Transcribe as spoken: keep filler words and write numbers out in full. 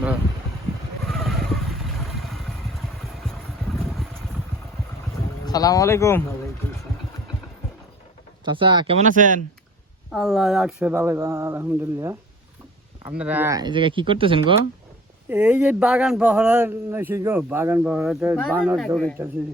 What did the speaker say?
সালাম আলাইকুম চাচা, কেমন আছেন? আল্লাহ রাখছে ভালো, আলহামদুলিল্লাহ। আপনারা এই জায়গায় কি করতেছেন গো? এই যে বাগান পাহারা নাকি গো, বাগান পাহারাতে বানর দৌড়াইতেছি।